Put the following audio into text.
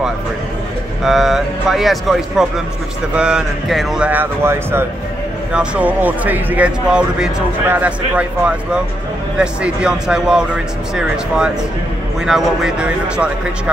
Fight for him. But he has got his problems with Stiverne and getting all that out of the way. So, you know, I saw Ortiz against Wilder being talked about. That's a great fight as well. Let's see Deontay Wilder in some serious fights. We know what we're doing. Looks like the Klitschko